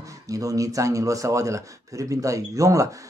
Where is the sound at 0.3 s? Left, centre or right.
Right.